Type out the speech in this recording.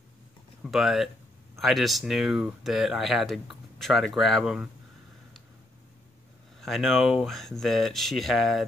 But I just knew that I had to try to grab him. I know that she had